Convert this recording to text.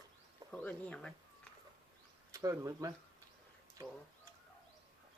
เขาเอิ้นอีหยังมัน เพิ่นมึกไหม โอ้